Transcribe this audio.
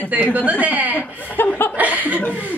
ということで。